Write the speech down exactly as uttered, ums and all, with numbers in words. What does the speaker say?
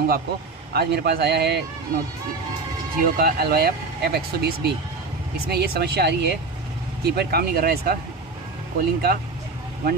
आपको आज मेरे पास आया है जियो का L Y F F एक सौ बीस बी। इसमें ये समस्या आ रही है, कीपैड काम नहीं कर रहा है इसका, कॉलिंग का। वन।